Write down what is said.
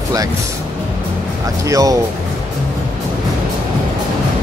Flex. Aqui é o